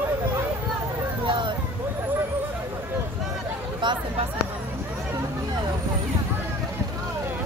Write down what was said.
Cuidado. Pasen, pasen. Tengo miedo.